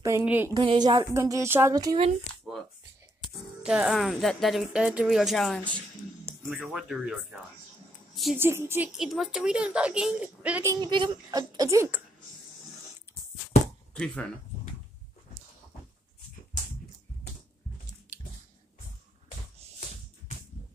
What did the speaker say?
But you gonna do a challenge with me, Ben? What? That Dorito challenge. Nigga, what Dorito challenge? You eat the most Doritos without getting a drink. Fair enough.